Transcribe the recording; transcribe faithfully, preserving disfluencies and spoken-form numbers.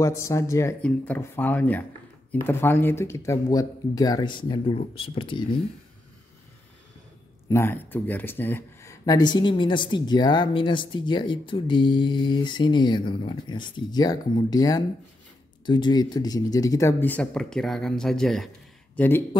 Buat saja intervalnya. Intervalnya itu kita buat garisnya dulu seperti ini. Nah, itu garisnya ya. Nah, di sini minus tiga, minus tiga itu di sini ya teman-teman. Minus tiga, kemudian tujuh itu di sini. Jadi kita bisa perkirakan saja ya. Jadi